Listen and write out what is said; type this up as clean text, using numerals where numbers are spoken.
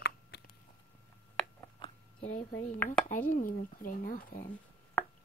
Did I put enough? I didn't even put enough in.